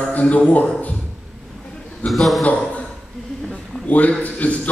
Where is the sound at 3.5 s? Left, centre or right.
Left.